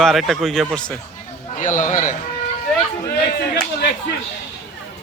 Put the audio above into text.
আরেকটা কই গিয়ে পড়ছে। ইয়াল্লা।